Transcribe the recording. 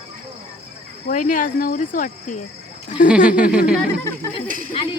वहिनी आज नवरीच वाटतीये. आणि.